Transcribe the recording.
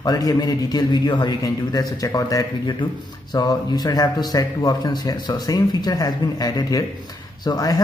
Already I made a detailed video how you can do that, so check out that video too. So you should have to set two options here. So same feature has been added here. So I have